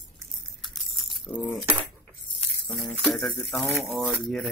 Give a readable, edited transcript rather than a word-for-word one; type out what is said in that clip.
तो मैं साइड रख देता हूँ। और ये।